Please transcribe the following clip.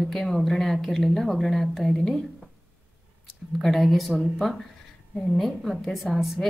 ಅದಕ್ಕೆ ಒಗ್ಗರಣೆ ಹಾಕಿರಲಿಲ್ಲ, ಒಗ್ಗರಣೆ ಹಾಕ್ತಾಯಿದ್ದೀನಿ. ಕಡಾಯಿಗೆ ಸ್ವಲ್ಪ ಎಣ್ಣೆ ಮತ್ತು ಸಾಸಿವೆ.